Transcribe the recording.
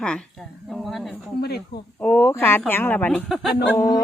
ค่ะ จ้ะยังบ่ทันได้ครบ ไม่ได้ครบ โอ้ขาดหยังล่ะบัดนี้ ขนม โอ้